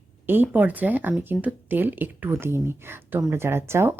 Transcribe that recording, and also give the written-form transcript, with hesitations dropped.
এই পর্যায়ে আমি কিন্তু তেল একটুও দিইনি। তোমরা যারা চাও।